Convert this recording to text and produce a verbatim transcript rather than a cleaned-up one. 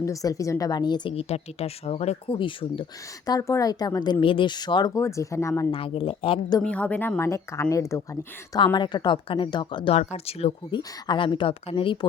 সুন্দর সেলফি জোনটা বানিয়েছে গিটার টিটার সহকারে, খুবই সুন্দর। তারপর এটা আমাদের মেয়েদের স্বর্গ, যেখানে আমার না গেলে একদমই হবে না, মানে কানের দোকানে। তো আমার একটা টপ কানের দরকার ছিল খুবই, আর আমি টপ কানেরই।